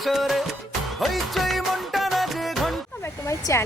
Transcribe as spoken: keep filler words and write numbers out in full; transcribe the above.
হইচই মনটা নাচে ঘন্টা। Back to my channel.